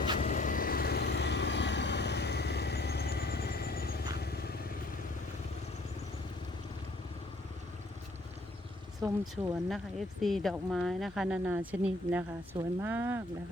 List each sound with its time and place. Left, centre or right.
0.2 s vehicle: left
9.2 s speech: centre